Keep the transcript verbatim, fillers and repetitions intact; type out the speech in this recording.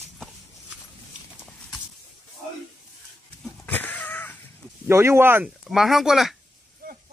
有一窝，马上过来。